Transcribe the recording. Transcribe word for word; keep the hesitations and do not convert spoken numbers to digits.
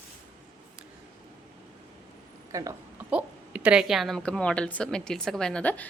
കണ്ടോ? അപ്പോൾ ഇത്രയൊക്കെയാണ് നമുക്ക് മോഡൽസ്, മെറ്റീരിയൽസ് ഒക്കെ വരുന്നത്.